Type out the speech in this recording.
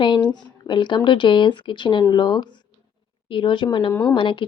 Friends, welcome to JS kitchen and vlogs. ఈరోజు మనము మన